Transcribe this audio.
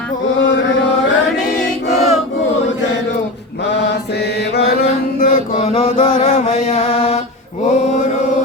ఊరూర నీకు పూజలు మా సేవలందుకొను దొరవయ్యా. ఊరు.